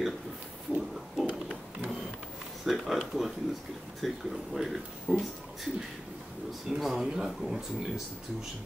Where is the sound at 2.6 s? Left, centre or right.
Centre.